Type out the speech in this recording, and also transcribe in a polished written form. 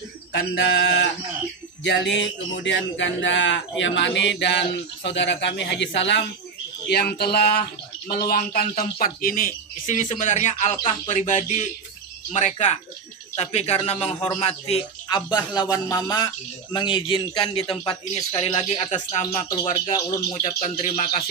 Kanda Jali, kemudian Kanda Yamani, dan saudara kami Haji Salam yang telah meluangkan tempat ini. Di sini sebenarnya alkah pribadi mereka, tapi karena menghormati abah lawan mama mengizinkan di tempat ini. Sekali lagi atas nama keluarga ulun mengucapkan terima kasih.